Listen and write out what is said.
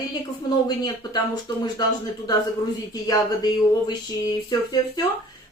Холодильников много нет, потому что мы же должны туда загрузить и ягоды, и овощи, и все-все-все.